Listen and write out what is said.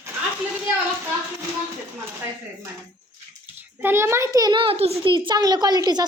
असलं बी द्यावं लागतं, असलं बी मागतात मला ताईसाहेब माझ्या. त्यांना माहिती आहे ना तुझं ती चांगल्या क्वालिटीचं.